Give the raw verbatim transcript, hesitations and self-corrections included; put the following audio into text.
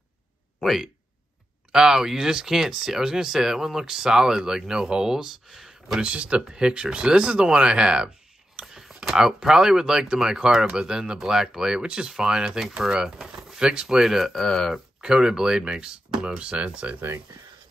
Wait. Oh, you just can't see. I was gonna say that one looks solid, like no holes, but it's just a picture. So this is the one I have. I probably would like the micarta, but then the black blade, which is fine. I think for a fixed blade, a, a coated blade makes the most sense, I think.